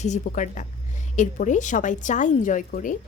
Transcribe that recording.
ঝিঝি পোকার ডাক। এরপরে সবাই চা এনজয় করে।